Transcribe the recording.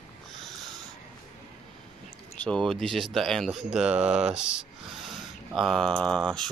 So this is the end of the.